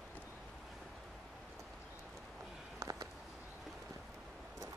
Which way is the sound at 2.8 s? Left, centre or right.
Right.